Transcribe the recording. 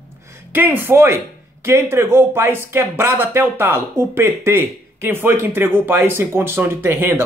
Quem foi que entregou o país quebrado até o talo? O PT. Quem foi que entregou o país sem condição de ter renda?